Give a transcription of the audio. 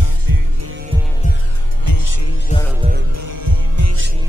Me, she gotta love me, me, she.